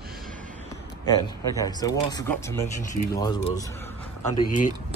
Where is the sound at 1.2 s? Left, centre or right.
Centre.